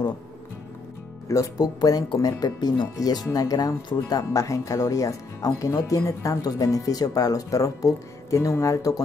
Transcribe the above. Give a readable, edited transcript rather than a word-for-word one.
Los pug pueden comer pepino y es una gran fruta baja en calorías. Aunque no tiene tantos beneficios para los perros pug, tiene un alto